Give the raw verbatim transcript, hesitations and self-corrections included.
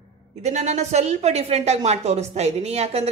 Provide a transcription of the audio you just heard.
ಇದನ್ನ ನಾನು ಸ್ವಲ್ಪ ಡಿಫ್ರೆಂಟಾಗಿ ಮಾಡಿ ತೋರಿಸ್ತಾ ಇದ್ದೀನಿ, ಯಾಕಂದ್ರೆ.